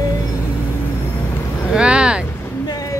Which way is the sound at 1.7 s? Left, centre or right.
Centre.